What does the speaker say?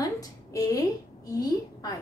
A, E, I.